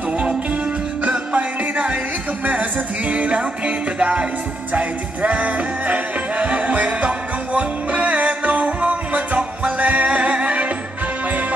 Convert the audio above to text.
ตัวพี่เลิกไปไหนๆกับแม่สักทีแล้วพี่จะได้สุขใจจริงแท้ ไม่ต้องกังวลแม่น้องมาจ้องมาแล ไม่